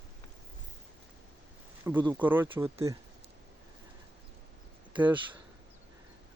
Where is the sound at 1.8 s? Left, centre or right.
Centre.